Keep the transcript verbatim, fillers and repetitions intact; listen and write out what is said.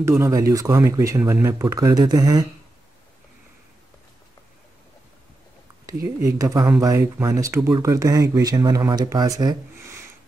दोनों वैल्यूज़ को हम इक्वेशन वन में पुट कर देते हैं। ठीक है, एक दफ़ा हम y minus two put करते हैं। इक्वेशन वन हमारे पास है।